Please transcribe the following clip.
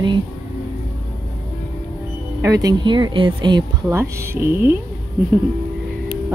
Everything here is a plushie.